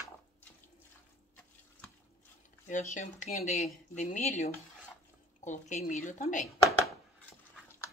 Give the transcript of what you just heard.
Eu achei um pouquinho de milho, coloquei milho também.